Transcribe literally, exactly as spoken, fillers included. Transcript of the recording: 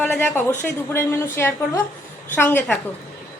বলা যাক, অবশ্যই দুপুরের মেনু শেয়ার করব, সঙ্গে থাকো।